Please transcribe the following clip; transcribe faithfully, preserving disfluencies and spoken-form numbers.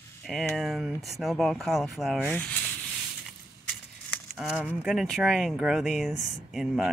And snowball cauliflower. I'm gonna try and grow these in my